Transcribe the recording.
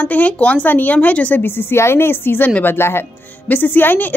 जानते हैं कौन सा नियम है जिसे बीसीसीआई ने इस सीजन में बदला है। बीसीसीआई ने